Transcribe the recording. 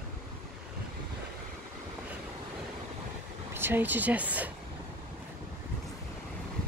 Bir çay içeceğiz.